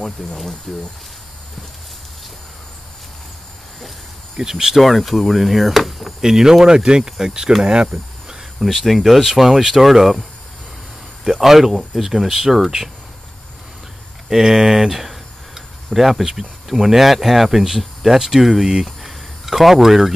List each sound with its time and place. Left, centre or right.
0.2 s speech: centre
4.4 s speech: centre
4.7 s speech: centre
6.2 s speech: centre
8.5 s speech: centre
11.4 s speech: centre
14.3 s speech: centre
19.0 s a sound: centre